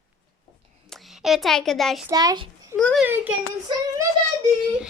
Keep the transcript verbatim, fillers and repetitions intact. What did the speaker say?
Evet arkadaşlar. Bu ülkenin sonuna geldik.